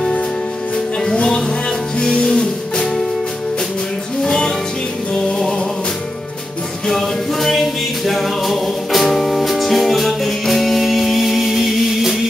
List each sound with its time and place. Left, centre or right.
1.1 s music: centre
4.2 s music: centre
6.9 s music: centre